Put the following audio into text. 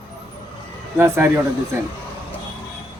இதான் சாரியோட டிசைன்.